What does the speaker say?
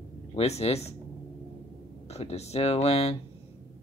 Which is put the zero in.